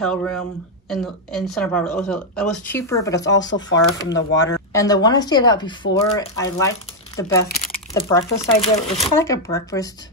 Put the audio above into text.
Room in Santa Barbara. It was cheaper, but it's also far from the water. And the one I stayed at before, I liked the best, the breakfast idea. It was kind of like a breakfast.